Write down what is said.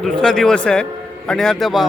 दुसरा दिवस आहे आणि आता.